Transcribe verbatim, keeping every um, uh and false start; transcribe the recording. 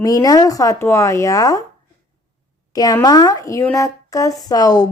மினல் ஹத்வாயா கமா யுனக்க.